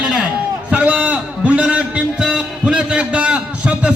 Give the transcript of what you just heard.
आहे. सर्व बुलढाणा टीमचं पुन्हा एकदा शब्द.